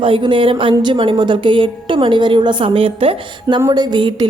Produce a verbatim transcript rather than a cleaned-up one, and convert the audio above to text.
വൈകുന്നേരം അഞ്ച് മണി മുതൽക്ക് എട്ട് മണി വരെയുള്ള സമയത്ത് നമ്മുടെ വീട്ടിൽ.